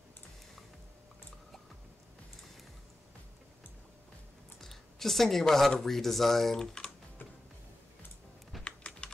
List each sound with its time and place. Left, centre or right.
4.6 s speech: centre
8.6 s typing: centre